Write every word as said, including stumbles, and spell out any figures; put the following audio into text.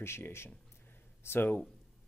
Depreciation. So.